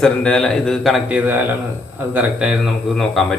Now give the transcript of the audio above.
ഇത് കണക്ട് ചെയ്താലാണ് അത് കറക്റ്റായിട്ട് നമുക്ക് നോക്കാൻ പറ്റും.